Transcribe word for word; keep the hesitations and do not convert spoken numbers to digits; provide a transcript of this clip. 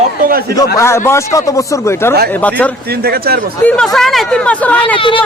তো, আহ, বয়স কত বছর গো এটার, এই বাচ্চার? তিন থেকে চার বছর। তিন বছর হয় নাই, তিন বছর হয় নাই, তিন।